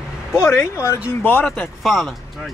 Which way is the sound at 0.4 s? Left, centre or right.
Left.